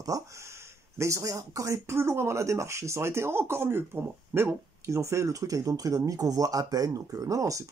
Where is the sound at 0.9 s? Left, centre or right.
Right.